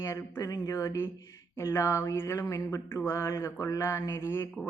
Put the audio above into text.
அருட்பெருஞ்சோதி. எல்லா உயிர்களும் இன்புற்று வாழ்க. கொல்லா நெறியே.